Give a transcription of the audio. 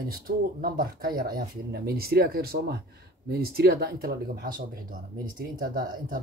-2 number ka yar ayaan fiirinaa. -3 ka yar soo maha? -3 haddaan inta la dhigo, maxaa soo bixi doona? -3 inta.